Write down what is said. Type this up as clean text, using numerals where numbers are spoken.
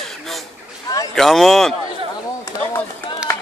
Come on.